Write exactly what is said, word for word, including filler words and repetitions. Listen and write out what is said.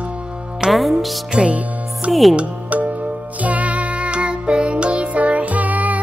And straight. Sing. Japanese are